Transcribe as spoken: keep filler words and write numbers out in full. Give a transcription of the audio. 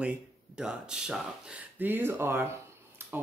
Dot shop. These are